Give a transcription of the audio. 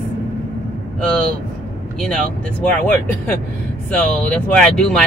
of, you know, that's where I work. So that's where I do my